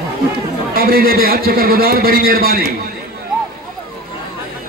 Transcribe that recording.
دے بے حد شکر گزار، بڑی مہربانی۔